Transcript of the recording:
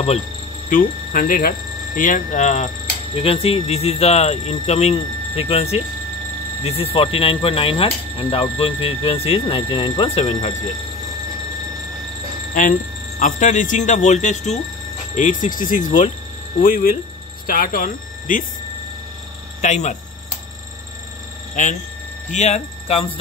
Doubled to 100 hertz. Here you can see this is the incoming frequency. This is 49.9 hertz and the outgoing frequency is 99.7 hertz here. And after reaching the voltage to 866 volt, we will start on this timer, and here comes